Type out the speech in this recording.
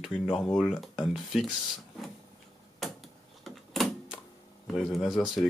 Between normal and fix. There is another selection.